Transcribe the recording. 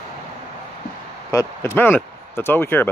But it's mounted. That's all we care about.